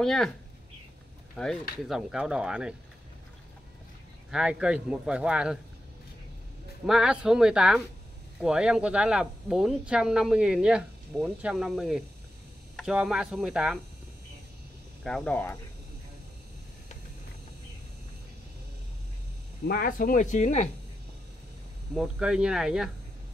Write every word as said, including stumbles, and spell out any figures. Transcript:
Nhá. Đấy, cái dòng cáo đỏ này. Hai cây, một vòi hoa thôi. Mã số mười tám của em có giá là bốn trăm năm mươi nghìn nhé, bốn trăm năm mươi nghìn cho mã số mười tám, cáo đỏ. Mã số mười chín này, một cây như này nhá.